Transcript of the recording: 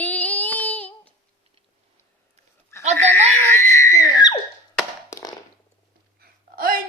Adana uçtu. Ay.